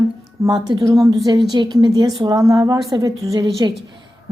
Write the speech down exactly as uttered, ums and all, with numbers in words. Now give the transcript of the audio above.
Maddi durumum düzelecek mi diye soranlar varsa evet, düzelecek.